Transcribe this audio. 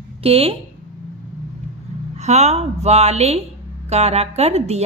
के हवाले कर दिया।